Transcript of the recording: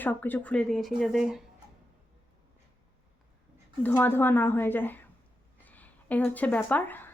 সব কিছু খুলে দিয়েছি যাতে ধোঁয়া ধোঁয়া না হয়ে যায়। এই হচ্ছে ব্যাপার।